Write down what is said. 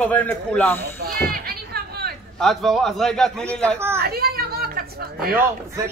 כובעים לכולם. אני ורוד. את ורוד, אז רגע, תני לי. אני הירוק, הצפרדע. ליאור, זה.